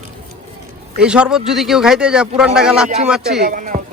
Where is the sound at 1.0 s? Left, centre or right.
Centre.